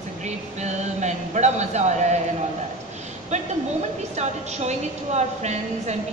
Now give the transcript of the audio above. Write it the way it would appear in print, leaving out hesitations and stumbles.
It's a great film and bada maza aa raha hai and all that. But the moment we started showing it to our friends and we